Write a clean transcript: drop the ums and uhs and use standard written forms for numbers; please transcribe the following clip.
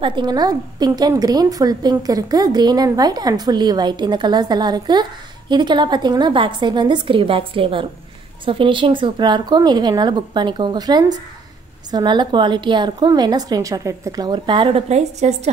பார்த்தீங்கன்னா pink and green, full pink இருக்குது, green and white and fully white, இந்த colours எல்லாம் இருக்குது. இதுக்கெல்லாம் பார்த்தீங்கன்னா பேக் சைடு வந்து ஸ்க்ரூ பேக்ஸ்லேயே வரும். ஸோ ஃபினிஷிங் சூப்பராக இருக்கும். இது வேணாலும் புக் பண்ணிக்கோங்க ஃப்ரெண்ட்ஸ். ஸோ நல்ல குவாலிட்டியாக இருக்கும். வேணால் ஸ்க்ரீன்ஷாட் எடுத்துக்கலாம். ஒரு பேரோட ப்ரைஸ் ஜஸ்ட்.